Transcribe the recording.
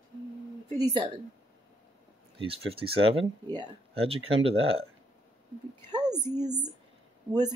57. He's 57? Yeah. How'd you come to that? Because he's was.